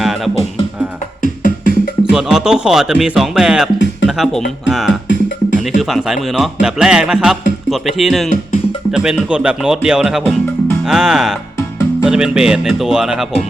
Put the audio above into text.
นะครับผม ส่วน auto chord จะมี 2 แบบนะครับผม อันนี้คือฝั่งซ้ายมือเนาะ แบบแรกนะครับ กดไปที่หนึ่งจะเป็นกดแบบโน้ตเดียวนะครับผม ก็จะเป็นเบสในตัวนะครับผม